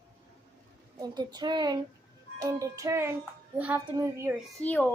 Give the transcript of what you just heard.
And to turn, you have to move your heel.